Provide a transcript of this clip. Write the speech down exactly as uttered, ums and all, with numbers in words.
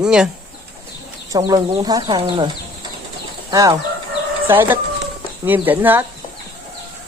Nha. Xong lưng cũng thát khăn nè, thấy không? Sái đất nghiêm chỉnh hết.